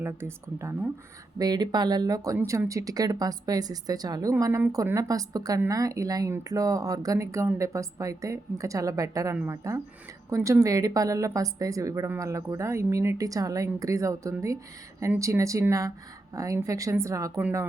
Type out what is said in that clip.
తీసుకుంటాను. వేడి పాలల్లో కొంచెం చిటికెడు పసుపు వేసిస్తే చాలు. మనం కొన్న పసుపు కన్నా ఇలా ఇంట్లో ఆర్గానిక్గా ఉండే పసుపు అయితే ఇంకా చాలా బెటర్ అనమాట. కొంచెం వేడి పాలల్లో పసుపు వేసి ఇవ్వడం వల్ల కూడా ఇమ్యూనిటీ చాలా ఇంక్రీజ్ అవుతుంది. అండ్ చిన్న చిన్న ఇన్ఫెక్షన్స్ రాకుండా.